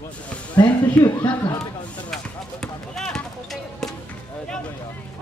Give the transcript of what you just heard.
10 to shoot, shot clock.